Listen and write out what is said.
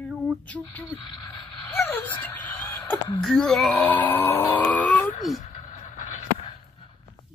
What you doing? Gone.